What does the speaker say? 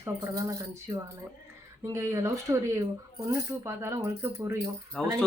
அப்புறம் தான் நான் கன்சீவ் ஆனேன். நீங்கள் லவ் ஸ்டோரி 1, 2 பார்த்தாலும் உங்களுக்கு புரியும். லவ்.